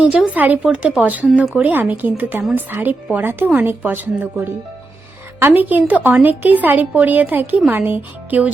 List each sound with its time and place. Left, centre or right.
0.3 s a woman's voice: right
0.6 s a woman's voice: centre